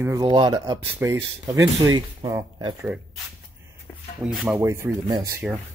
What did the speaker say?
There's a lot of up space. Eventually, well, after I weave my way through the mess here.